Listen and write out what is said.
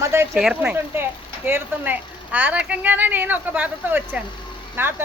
తీరుతున్నాయి. చెప్పుకుంటుంటే తీరుతున్నాయి. ఆ రకంగానే నేను ఒక బాధతో వచ్చాను. నా.